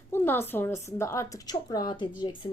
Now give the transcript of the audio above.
Bundan sonrasında artık çok rahat edeceksiniz.